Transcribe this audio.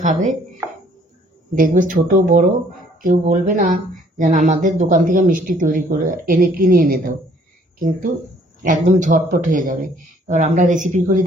খাবে, দেখবে ছোট বড় কেউ বলবে না যেন আমাদের দোকান থেকে মিষ্টি তৈরি করে এনে কিনে এনে দাও, কিন্তু একদম ঝটপট হয়ে যাবে। এবার আমরা রেসিপি করে।